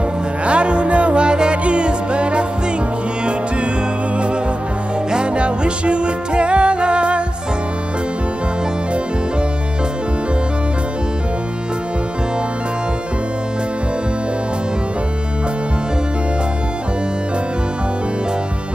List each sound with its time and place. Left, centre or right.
0.5 s music: right
5.1 s music: right